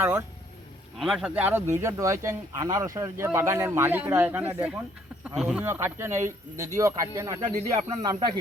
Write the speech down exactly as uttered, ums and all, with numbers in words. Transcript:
আনারস। আমার সাথে আরো দুইজন রয়েছেন আনারসের যে বাগানের মালিকরা, এখানে দেখুন, আর উনিও খাচ্ছেন, এই দিদিও খাচ্ছেন। আচ্ছা দিদি, আপনার নামটা কি?